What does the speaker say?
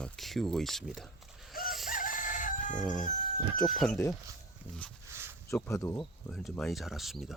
키우고 있습니다. 쪽파인데요. 쪽파도 현재 많이 자랐습니다.